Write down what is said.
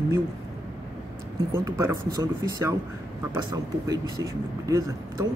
Mil, enquanto para a função de oficial vai passar um pouco aí dos 6 mil, beleza? Então